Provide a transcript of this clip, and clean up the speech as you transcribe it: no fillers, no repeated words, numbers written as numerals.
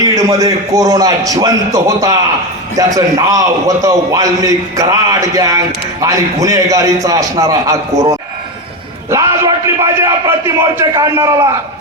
बीडमध्ये कोरोना जिवंत होता, त्याचं नाव होतं वाल्मिक कराड गँग आणि गुन्हेगारीचा असणारा हा कोरोना. लाज वाटली पाहिजे या प्रतिमोर्चे काढणाराला.